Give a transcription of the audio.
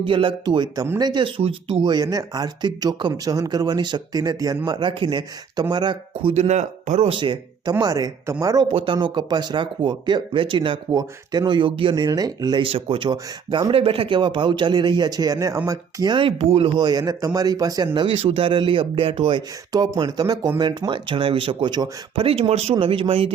યોગ્ય લાગતું હોય, તમને જે સૂઝતું હોય અને આર્થિક જોખમ સહન કરવાની શક્તિને ધ્યાનમાં રાખીને તમારા ખુદના ભરોસે તમારે તમારો પોતાનો કપાસ રાખવો કે વેચી નાખવો તેનો યોગ્ય નિર્ણય લઈ શકો છો. ગામડે બેઠા કેવા ભાવ ચાલી રહ્યા છે અને આમાં ક્યાંય ભૂલ હોય અને તમારી પાસે નવી સુધારેલી અપડેટ હોય તો પણ તમે કોમેન્ટમાં જણાવી શકો છો. ફરી જ મળશું નવી જ માહિતી.